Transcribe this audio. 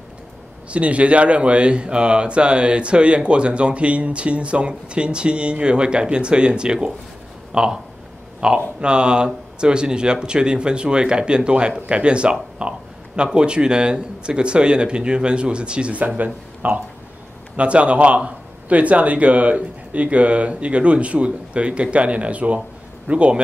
心理学家认为，在测验过程中听轻音乐会改变测验结果，啊，好，那这位心理学家不确定分数会改变多还改变少，啊，那过去呢，这个测验的平均分数是73分，啊，那这样的话，对这样的一个论述的一个概念来说，如果我们